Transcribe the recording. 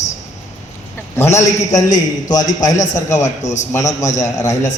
म्हणाले की कणली, तू आधी पाहिल्यासारखा वाटतोस, मनात माझ्या राहिल्यासारखा.